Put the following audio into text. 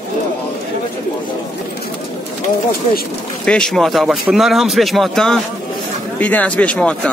Ağbaş 5 manat. 5 manat ağbaş. Bunların hamısı 5 manatdan. Bir dənəsi 5 manatdan.